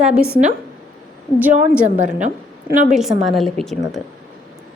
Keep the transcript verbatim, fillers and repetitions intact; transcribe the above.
ഹസാബിസിനും John ജമ്പറിനും Nobel സമ്മാനം ലഭിക്കുന്നത്.